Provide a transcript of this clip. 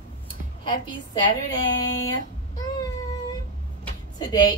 Happy Saturday. Today